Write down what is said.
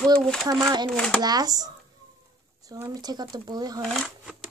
Bullet will come out and will blast. So let me take out the bullet. Hold on.